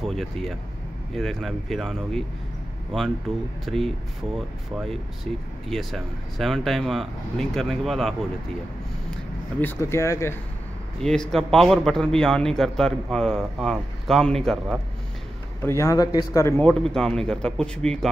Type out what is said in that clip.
हो जाती है। ये देखना, अभी फिर ऑन होगी। 1 2 3 4 5 6, ये 7 टाइम ब्लिंक करने के बाद ऑफ हो जाती है। अब इसका क्या है कि ये इसका पावर बटन भी ऑन नहीं करता, काम नहीं कर रहा, और यहाँ तक कि इसका रिमोट भी काम नहीं करता, कुछ भी काम।